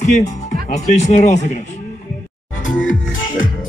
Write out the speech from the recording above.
Отличный розыгрыш.